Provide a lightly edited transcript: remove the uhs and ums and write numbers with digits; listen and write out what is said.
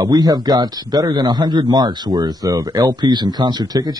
We have got better than 100 marks worth of LPs and concert tickets.